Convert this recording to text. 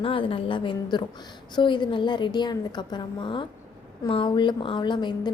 அது நல்லா வெந்துடும். ஸோ இது நல்லா ரெடி ஆனதுக்கப்புறமா மாவுலாம் வெந்து.